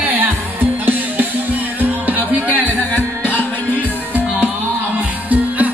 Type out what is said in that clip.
อะ เอาพี่แก้เลยถ้างั้น ไม่มี อ๋อ เอาใหม่